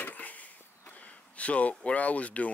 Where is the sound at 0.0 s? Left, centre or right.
Left.